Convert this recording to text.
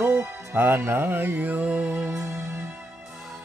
の花よ。